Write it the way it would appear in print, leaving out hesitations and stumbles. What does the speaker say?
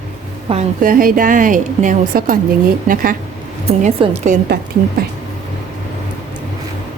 วางเพื่อให้ได้แนวซะก่อนอย่างนี้นะคะ ตรงนี้ส่วนเกินตัดทิ้งไป